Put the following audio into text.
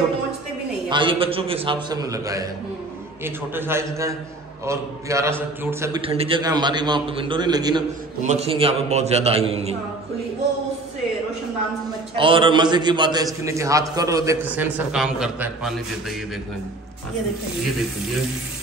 पहुंचते भी नहीं है। हाँ, ये बच्चों के हिसाब से हमने लगाया है। ये छोटे साइज का है और प्यारा सा क्यूट सा। अभी ठंडी जगह हमारी वहाँ पे विंडो नहीं लगी ना, तो मक्खियाँ यहाँ पे बहुत ज्यादा आई हुई हैं। हाँ, खुली वो उससे रोशनदान से मच्छर। और मजे की बात है, इसके नीचे हाथ करो, देख सेंसर काम करता है, पानी देता है। ये देखो। ये देखो। ये देखो ये।